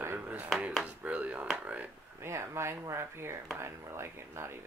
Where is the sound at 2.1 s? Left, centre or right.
Right.